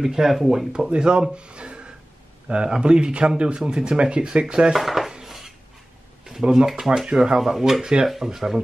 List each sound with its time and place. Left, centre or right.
0.0 s speech: centre
0.9 s speech: right
4.7 s dishes: centre
5.2 s a sound: centre
6.2 s speech: centre
7.1 s speech: centre
7.5 s speech: centre
7.8 s speech: centre